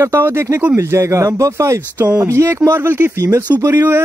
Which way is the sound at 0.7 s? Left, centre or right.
Right.